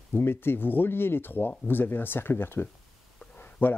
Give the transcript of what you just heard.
Vous reliez les trois, vous avez un cercle vertueux. Voilà.